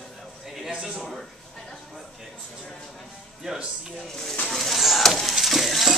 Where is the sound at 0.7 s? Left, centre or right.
Centre.